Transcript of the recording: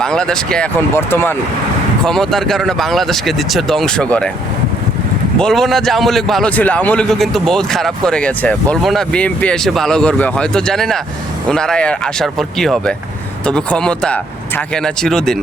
বাংলাদেশকে এখন বর্তমান ক্ষমতার কারণে বাংলাদেশকে দিচ্ছে ধ্বংস করে। বলবো না যে আওয়ামী লীগ ভালো ছিল, আওয়ামী লীগও কিন্তু বহুত খারাপ করে গেছে। বলবো না বিএনপি এসে ভালো করবে, হয়তো জানি না ওনারা আসার পর কি হবে, তবে ক্ষমতা থাকে না চিরদিন।